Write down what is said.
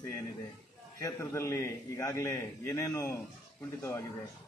ಏನಿದೆ ಕ್ಷೇತ್ರದಲ್ಲಿ ಈಗಾಗಲೇ ಏನೇನು ಕುಂಠಿತವಾಗಿದೆ?